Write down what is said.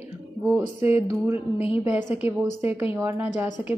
वो उससे दूर नहीं बह सके, वो उससे कहीं और ना जा सके।